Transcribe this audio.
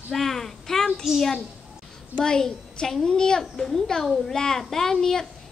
và tham thiền. 7. Chánh niệm đứng đầu là ba niệm.